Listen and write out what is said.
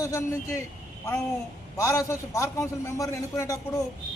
Association నుంచి మనము bar council మెంబర్ని ఎన్నుకునేటప్పుడు.